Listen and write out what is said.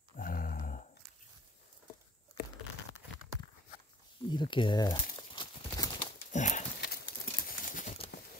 이렇게.